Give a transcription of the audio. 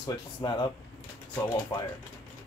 Switch is not up, so it won't fire.